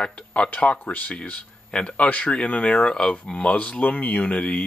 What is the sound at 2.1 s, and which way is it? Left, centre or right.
Speech, left.